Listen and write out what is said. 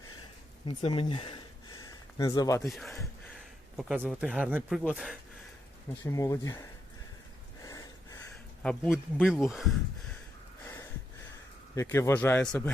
Ну, це мені не завадить показувати гарний приклад нашій молоді. А бидлу, яке вважає себе.